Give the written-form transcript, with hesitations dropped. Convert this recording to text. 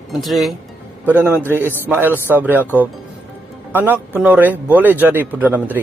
Perdana Menteri Ismail Sabri Yaakob, anak penoreh boleh jadi Perdana Menteri.